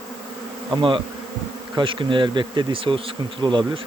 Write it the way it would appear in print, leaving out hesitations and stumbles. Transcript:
Ama birkaç gün eğer beklediyse o sıkıntılı olabilir.